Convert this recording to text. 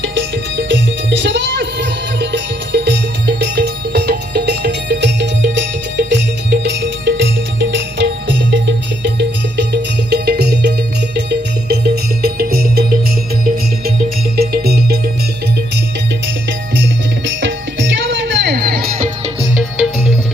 शाबास. क्या बात है.